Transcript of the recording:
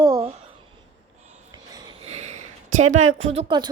제발 구독과